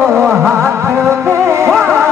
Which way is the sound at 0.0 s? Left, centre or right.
Right.